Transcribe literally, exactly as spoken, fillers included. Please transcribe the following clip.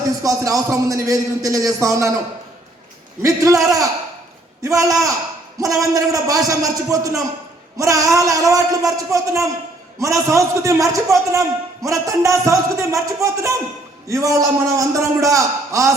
తీసుకోవాల్సిన అవసరం ఉందని వేదికను తెలియజేస్తా ఉన్నాను. మిత్రులారా, ఇవాళ మనమందరం కూడా భాష మర్చిపోతున్నాం, మన ఆహార అలవాట్లు మర్చిపోతున్నాం, మన సంస్కృతి మర్చిపోతున్నాం, మన తండా సంస్కృతి మర్చిపోతున్నాం. ఇవాళ మనం అందరం కూడా ఆ.